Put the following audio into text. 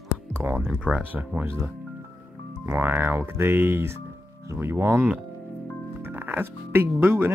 Go on, Impreza. What is the... Wow, look at these. This is what you want. Look at that, that's big boot and